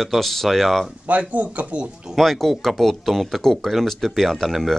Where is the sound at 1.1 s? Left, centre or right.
Right.